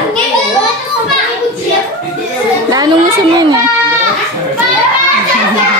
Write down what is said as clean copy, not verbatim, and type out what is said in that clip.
Nanu mu suman e.